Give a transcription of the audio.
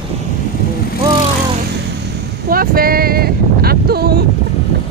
Oh, Coiffé, Achtung.